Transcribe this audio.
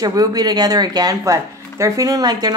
We'll be together again, but they're feeling like they're